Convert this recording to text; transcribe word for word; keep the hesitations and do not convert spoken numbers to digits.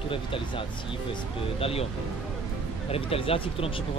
Rewitalizacji Wyspy Daliowej. Rewitalizacji, którą przeprowadzono.